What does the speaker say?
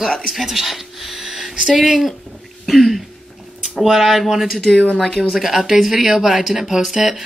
God, these pants are tight. Stating what I wanted to do, and like it was like an updates video, but I didn't post it.